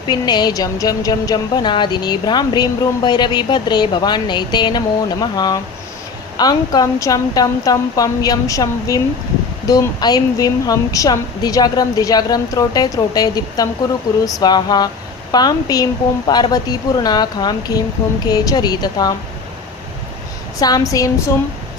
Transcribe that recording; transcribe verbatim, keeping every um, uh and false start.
पिन्ने जं जं जं जम्भनादिनी भ्रां भ्रीं भ्रूं भैरवी भद्रे भवान्यै ते नमो नमः. अं कं चं टं तं पं यं शं विं दुं ऐं वीं हं क्षं दिजाग्रं दिजाग्रं त्रोटय त्रोटय दीप्तं कुरु कुरु स्वाहा. पां पीं पुं पार्वती पूर्णा खां खीं खुं खेचरी तथा सां सीं सुं.